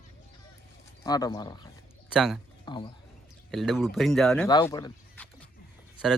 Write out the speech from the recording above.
આંટો મારવા ખાલી. ચાંગા? આમાં. એટલે ડબલું ભરીને જવાનું. લાવવું પડે. સર.